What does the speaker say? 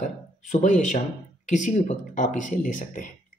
सुबह या शाम किसी भी वक्त आप इसे ले सकते हैं।